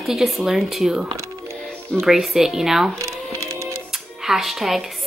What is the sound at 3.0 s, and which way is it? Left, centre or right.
Music, right.